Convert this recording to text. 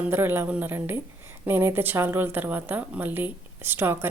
అందరూ ఎలా ఉన్నారండి? నేనైతే చాలా రోజుల తర్వాత మళ్ళీ స్టాక్.